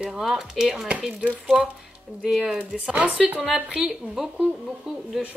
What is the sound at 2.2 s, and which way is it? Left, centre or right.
Speech, centre.